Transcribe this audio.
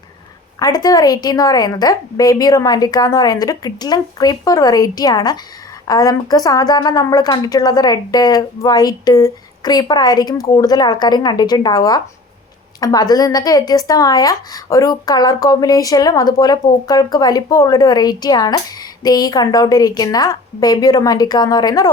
അടുത്ത വെറൈറ്റി എന്ന് പറയുന്നത് ബേബി റൊമാൻറ്റിക്ക എന്ന് പറയുന്നൊരു കിടിലൻ ക്രീപ്പർ വെറൈറ്റിയാണ്. നമുക്ക് സാധാരണ നമ്മൾ കണ്ടിട്ടുള്ളത് red, white creeper ആയിരിക്കും കൂടുതൽ ആൾക്കാരും കണ്ടിട്ടുണ്ടാവുക. അപ്പം അതിൽ നിന്നൊക്കെ വ്യത്യസ്തമായ ഒരു കളർ കോമ്പിനേഷനിലും അതുപോലെ പൂക്കൾക്ക് വലിപ്പമുള്ളൊരു വെറൈറ്റിയാണ് ഈ കണ്ടുകൊണ്ടിരിക്കുന്ന ബേബി റൊമാൻറ്റിക്ക എന്ന് പറയുന്ന.